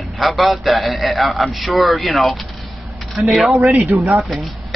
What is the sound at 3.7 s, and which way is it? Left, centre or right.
Speech, right.